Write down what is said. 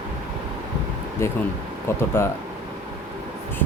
দেখুন কতটা।